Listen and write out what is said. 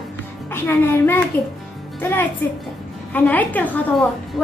إحنا هنرميها كده، طلعت 6. هنعد الخطوات.